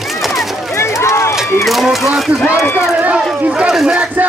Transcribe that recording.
He's almost lost his wallet. He's got it out. He's got his axe out.